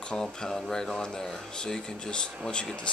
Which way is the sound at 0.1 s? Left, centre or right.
Centre.